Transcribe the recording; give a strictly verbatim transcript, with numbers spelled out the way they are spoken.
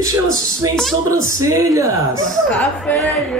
Elas vêm sobrancelhas. Café.